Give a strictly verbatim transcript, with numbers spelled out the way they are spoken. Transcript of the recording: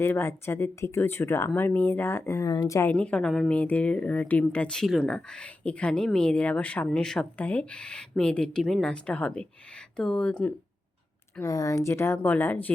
বাচ্চাদের থেকেও ছোটো। আমার মেয়েরা যায়নি, কারণ আমার মেয়েদের টিমটা ছিল না এখানে। মেয়েদের আবার সামনের সপ্তাহে মেয়েদের টিমের নাচটা হবে। তো যেটা বলার যে।